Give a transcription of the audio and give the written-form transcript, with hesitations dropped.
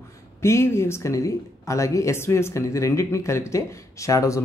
P వేవ్స్కి అనేది అలాగే yes వేవ్స్కి అనేది రెండింటిని కలిపితే షాడో జోన్.